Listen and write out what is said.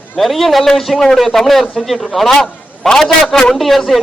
நிறைய நல்ல விஷயங்கள் நம்முடைய தமிழக அரசு செஞ்சிட்டு இருக்கு. ஆனா பாஜக ஒன்றிய அரசு.